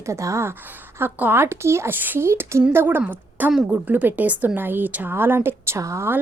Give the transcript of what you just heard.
కదా, ఆ కాట్కి ఆ షీట్ కింద కూడా మొత్తం గుడ్లు పెట్టేస్తున్నాయి. చాలా అంటే చాలా.